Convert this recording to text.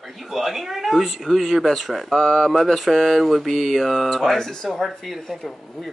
Are you vlogging right now? Who's your best friend? My best friend would be, Why is it so hard for you to think of who your